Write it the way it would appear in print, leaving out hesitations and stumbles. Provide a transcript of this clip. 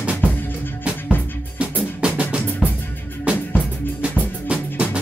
(no speech)